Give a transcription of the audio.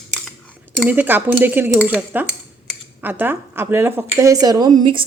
तुम्ही ते कापून देखील घेऊ शकता. आता आपल्याला फक्त हे सर्व मिक्स.